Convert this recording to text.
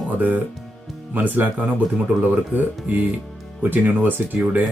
അത് മനസ്സിലാക്കാനോ ബുദ്ധിമുട്ടുള്ളവർക്ക് ഈ കൊച്ചിൻ യൂണിവേഴ്സിറ്റിയുടെ